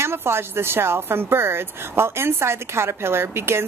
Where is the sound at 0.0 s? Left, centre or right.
Right.